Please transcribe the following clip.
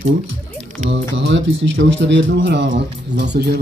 Tahle písnička už tady jednou hrála, zdá se, že je.